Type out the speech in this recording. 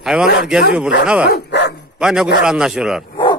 Hayvanlar geziyor burada, ne var? Bak ne güzel anlaşıyorlar.